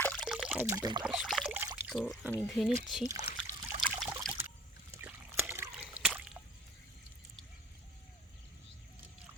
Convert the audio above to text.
একদম ফ্রেশ। তো আমি ধুয়ে নিচ্ছি।